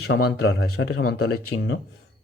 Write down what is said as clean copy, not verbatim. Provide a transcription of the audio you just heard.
সমান্তরাল হয়, সেটা সমান্তরালের চিহ্ন।